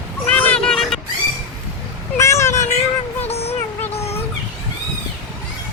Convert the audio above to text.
ಬಾಲಾಡೋಣ, ಬಾಲಾಡೋಣ, ಹೋಗ್ಬೇಡಿ ಹೋಗ್ಬೇಡಿ.